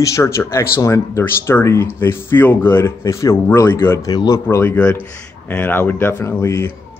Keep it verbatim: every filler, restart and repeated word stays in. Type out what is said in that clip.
These shirts are excellent. They're sturdy. They feel good. They feel really good. They look really good. And I would definitely